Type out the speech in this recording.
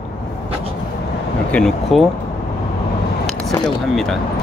이렇게 놓고 쓰려고 합니다.